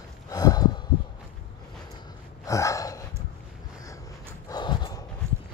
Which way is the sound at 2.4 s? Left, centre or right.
Centre.